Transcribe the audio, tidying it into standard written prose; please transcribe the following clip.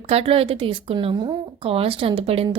ఫ్లిప్కార్ట్లో అయితే తీసుకున్నాము. కాస్ట్ ఎంత పడిందో.